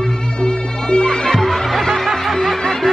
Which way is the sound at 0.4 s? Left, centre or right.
Left.